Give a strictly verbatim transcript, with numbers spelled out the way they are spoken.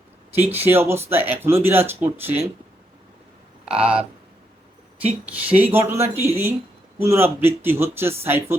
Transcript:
ঠিক সে অবস্থা এখনও বিরাজ করছে। আর ঠিক সেই ঘটনাটিরই পুনরাবৃত্তি হচ্ছে সাইফুদ্দিন।